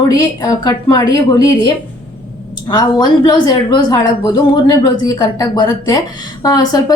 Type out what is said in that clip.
ನೋಡಿ ಕಟ್ ಮಾಡಿ ಹೊಲೀರಿ. ಒಂದು ಬ್ಲೌಸ್ ಎರಡು ಬ್ಲೌಸ್ ಹಾಳಾಗ್ಬೋದು, ಮೂರನೇ ಬ್ಲೌಸ್ಗೆ ಕರೆಕ್ಟಾಗಿ ಬರುತ್ತೆ. ಸ್ವಲ್ಪ.